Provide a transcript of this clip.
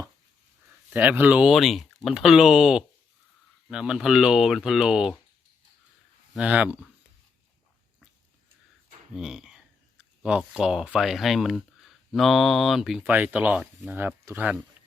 แต่ไอ้พะโลนี่ มันพะโล นะมันพะโลมันพะโล นะครับ นี่ ก็ก่อไฟให้มัน นอนผิงไฟตลอดนะครับ ทุกท่าน